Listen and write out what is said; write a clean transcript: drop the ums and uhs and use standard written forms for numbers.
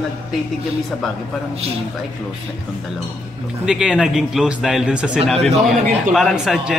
Nag-taping kami sa Baguio, parang feeling ko ay close na itong dalawang ito. Hindi kaya naging close dahil dun sa sinabi mo yan. Naging tuloy. Parang suggest.